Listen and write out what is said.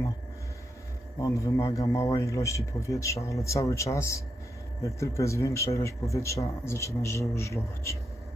On wymaga małej ilości powietrza, ale cały czas, jak tylko jest większa ilość powietrza, zaczyna żużlować.